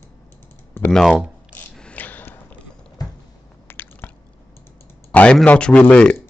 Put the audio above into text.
But no. I'm not really.